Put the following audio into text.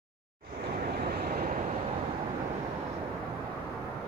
(no speech)